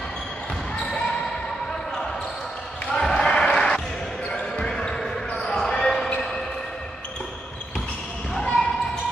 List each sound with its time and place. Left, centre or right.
0.7 s basketball bounce: left
2.9 s basketball bounce: centre
8.4 s basketball bounce: centre